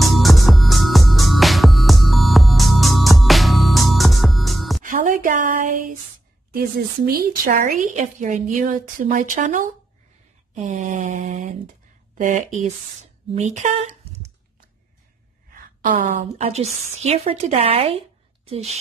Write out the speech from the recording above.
Hello guys, this is me, Jarrie, if you're new to my channel, and there is Mika. I'm just here for today to